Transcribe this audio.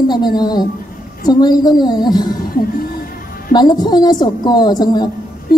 된다면은 정말 이거는 말로 표현할 수 없고 정말.